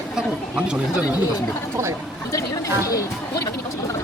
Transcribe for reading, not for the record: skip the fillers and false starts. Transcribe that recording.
하고 만기 전에 해지하면 현금 다 쓴대. 적어놔요.